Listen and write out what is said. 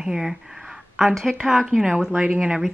Here. On TikTok, you know, with lighting and everything.